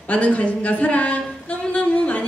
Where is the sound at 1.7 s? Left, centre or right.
Left.